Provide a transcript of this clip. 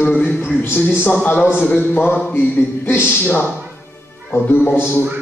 Ne le vit plus. Saisissant alors ses vêtements, il les déchira en deux morceaux.